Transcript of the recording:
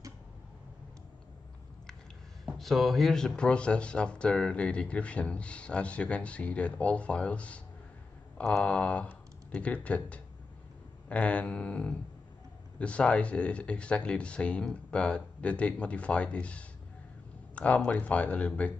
So here's the process after the decryptions. As you can see that all files are decrypted and the size is exactly the same, but the date modified is modified a little bit.